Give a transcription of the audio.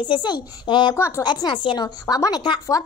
Sesei kɔɔto ɛtena aseɛ no, wabɔ ne ka 4.